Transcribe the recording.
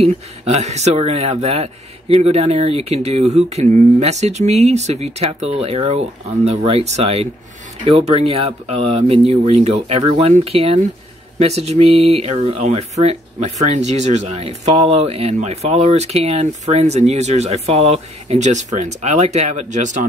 So we're going to have that. You're going to go down there. You can do who can message me. So if you tap the little arrow on the right side, it will bring you up a menu where you can go everyone can message me, all my friends, users I follow, and my followers can, friends and users I follow, and just friends. I like to have it just on